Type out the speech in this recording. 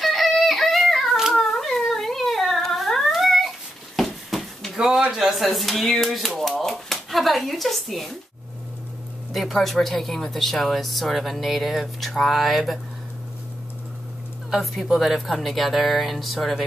Gorgeous as usual. How about you, Justine? The approach we're taking with the show is sort of a native tribe of people that have come together in sort of a